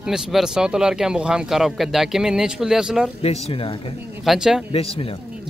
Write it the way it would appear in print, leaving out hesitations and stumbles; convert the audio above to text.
71 sotilar ekan, bu ham korobka. Dokument nechi pul deyapsizlar? 5 million aka. Qancha? 5 million.